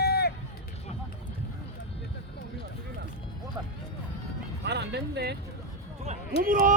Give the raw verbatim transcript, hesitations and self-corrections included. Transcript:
말 안 되는데. 몸으로.